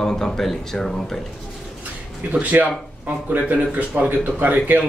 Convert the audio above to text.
Lauantain peliin, seuraavaan peliin. Kiitoksia Ankkureiden ykköspalkittu Kari Kello.